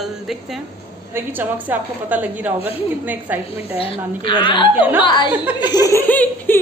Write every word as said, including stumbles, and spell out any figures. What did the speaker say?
देखते हैं। देखिए चमक से आपको पता लग ही रहा होगा कि कितने एक्साइटमेंट है नानी के घर जाने की, है ना।